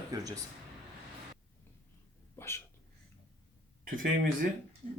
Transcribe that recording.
Göreceğiz. Başladı. Tüfeğimizi